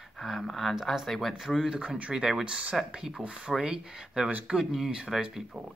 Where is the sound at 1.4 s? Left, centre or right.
Centre.